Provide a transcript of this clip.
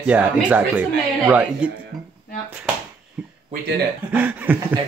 Yeah, exactly. Mixed with some mayonnaise. Right. Yeah. We did it.